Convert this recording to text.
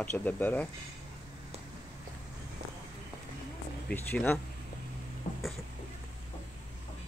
De bere. Piscina.